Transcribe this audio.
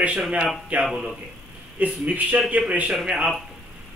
Pressure में आप क्या बोलोगे? इस मिक्सचर के प्रेशर में आप।